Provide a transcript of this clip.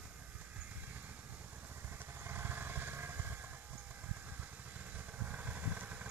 (no speech)